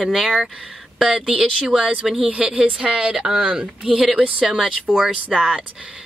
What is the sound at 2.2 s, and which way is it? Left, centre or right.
Speech, right.